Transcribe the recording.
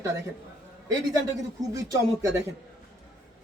দেখেন, এই ডিজাইনটা কিন্তু খুবই চমৎকার দেখেন।